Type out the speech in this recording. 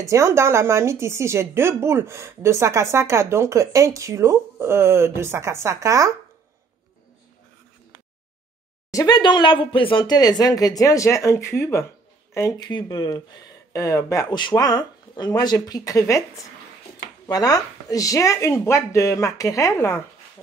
Dans la marmite ici, j'ai deux boules de sakasaka, donc 1 kilo de sakasaka. Je vais donc là vous présenter les ingrédients. J'ai un cube au choix. Hein. Moi, j'ai pris crevette. Voilà. J'ai une boîte de maquerelle.